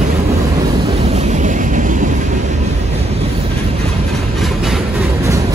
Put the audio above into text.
(no speech)